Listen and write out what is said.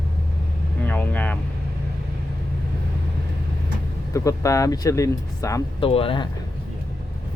เงางาม ตุ๊กตามิชลิน3ตัวนะฮะ